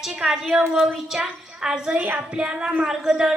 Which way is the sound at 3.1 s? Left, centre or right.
Centre.